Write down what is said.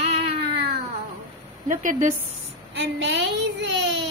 Wow. Look at this. Amazing.